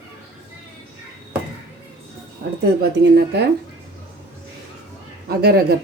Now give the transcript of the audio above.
அடுத்தது பார்த்திங்கனாக்கா அகர் அகர்.